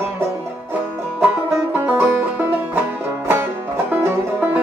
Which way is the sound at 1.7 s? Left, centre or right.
Right.